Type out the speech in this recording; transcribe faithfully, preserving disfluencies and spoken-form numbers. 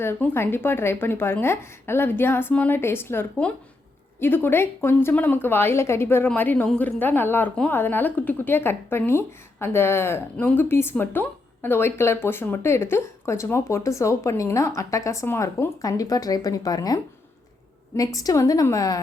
இருக்கும். கண்டிப்பாக ட்ரை பண்ணி பாருங்கள். நல்லா வித்தியாசமான டேஸ்ட்டில் இருக்கும். இது கூட கொஞ்சமாக நமக்கு வாயில் கடிபடுற மாதிரி நொங்கு இருந்தால் நல்லாயிருக்கும். அதனால் குட்டி குட்டியாக கட் பண்ணி அந்த நொங்கு பீஸ் மட்டும், அந்த white colour portion மட்டும் எடுத்து கொஞ்சமாக போட்டு சர்வ் பண்ணிங்கன்னா அட்டகாசமாக இருக்கும். கண்டிப்பாக ட்ரை பண்ணி பாருங்கள். நெக்ஸ்ட்டு வந்து நம்ம.